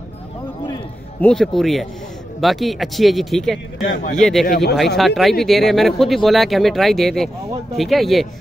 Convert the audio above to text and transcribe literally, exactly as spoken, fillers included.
मुंह से पूरी है, बाकी अच्छी है जी, ठीक है। ये देखें जी, भाई साहब ट्राई भी दे रहे हैं, मैंने खुद ही बोला कि हमें ट्राई दे दें, ठीक है। ये।